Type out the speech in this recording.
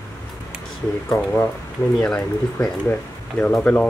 โอเคกล่องก็ไม่มีอะไรมีที่แขวนด้วย เดี๋ยวเราไปลอง